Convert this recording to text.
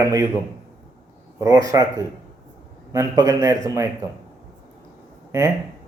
Bramayugam, Rorschach, നൻപകൽ നേരത്ത് മയക്കം.